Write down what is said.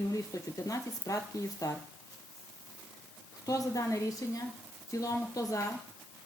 114 ПрАТ «Київстар». Хто за дане рішення? В цілому, хто за?